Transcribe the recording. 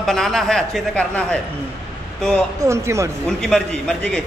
बनाना है, अच्छे से करना है तो उनकी मर्जी। उनकी मर्जी के।